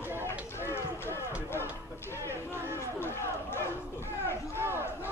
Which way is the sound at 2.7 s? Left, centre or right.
Left.